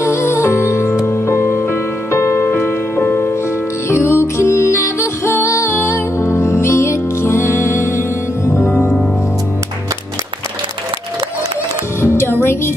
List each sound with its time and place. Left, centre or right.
0.0 s music: left
3.9 s music: left
12.0 s music: left